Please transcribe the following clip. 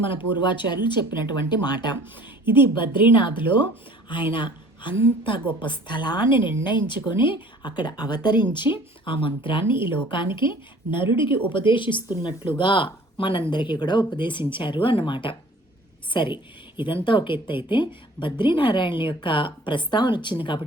మన పూర్వాచార్యులు చెప్పినటువంటి మాట. ఇది బద్రీనాథ్లో ఆయన అంత గొప్ప స్థలాన్ని నిర్ణయించుకొని అక్కడ అవతరించి ఆ మంత్రాన్ని ఈ లోకానికి నరుడికి ఉపదేశిస్తున్నట్లుగా మనందరికీ కూడా ఉపదేశించారు అన్నమాట. సరే, ఇదంతా ఒక ఎత్తు అయితే బద్రీనారాయణుల యొక్క ప్రస్తావన వచ్చింది కాబట్టి.